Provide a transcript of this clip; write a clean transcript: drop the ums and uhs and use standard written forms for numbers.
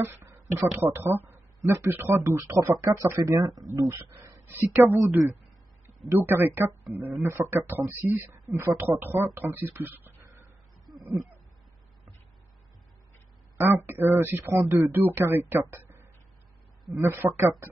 1 fois 3, 3, 9 plus 3, 12. 3 fois 4, ça fait bien 12. Si k vaut 2, 2 au carré 4, 9 fois 4, 36, 1 fois 3, 3, 36 plus 1, si je prends 2, 2 au carré 4, 9 fois 4,